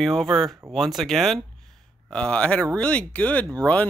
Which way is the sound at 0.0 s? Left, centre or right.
Centre.